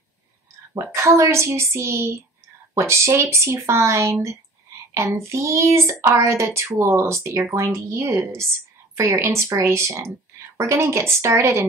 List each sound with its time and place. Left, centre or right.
0.9 s speech: right